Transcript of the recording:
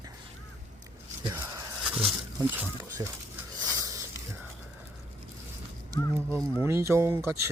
야, 한참 보세요. 야, 뭐 무늬종 같이.